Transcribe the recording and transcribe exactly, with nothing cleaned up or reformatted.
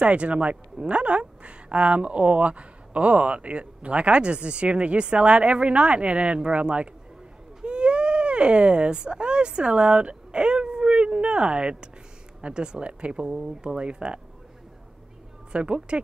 Agent. I'm like, no, no. Um, or, oh, like I just assume that you sell out every night in Edinburgh. I'm like, yes, I sell out every night. I just let people believe that. So book tickets.